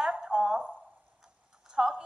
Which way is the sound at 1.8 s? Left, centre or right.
Centre.